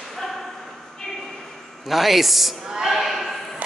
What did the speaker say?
Nice. Nice.